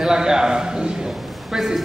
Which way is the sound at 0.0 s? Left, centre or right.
Centre.